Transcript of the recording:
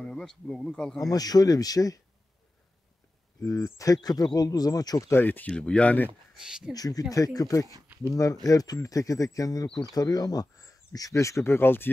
Bu da bunun kalkanı. yani. Ama Şöyle bir şey. Tek köpek olduğu zaman çok daha etkili bu. Yani çünkü tek köpek bunlar her türlü teke tek kendini kurtarıyor ama 3-5 köpek, 6